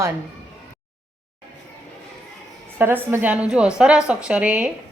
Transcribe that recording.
સરસ મજાનું જુઓ, સરસ અક્ષરે.